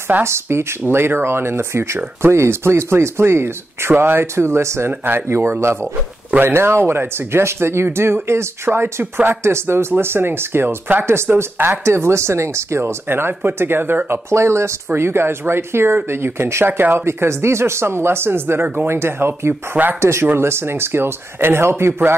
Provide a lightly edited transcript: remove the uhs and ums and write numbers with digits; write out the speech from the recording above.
Fast speech later on in the future. Please, please, please, please try to listen at your level. Right now, what I'd suggest that you do is try to practice those listening skills, practice those active listening skills. And I've put together a playlist for you guys right here that you can check out, because these are some lessons that are going to help you practice your listening skills and help you practice.